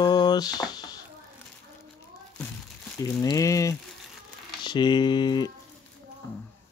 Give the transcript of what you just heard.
Ini si.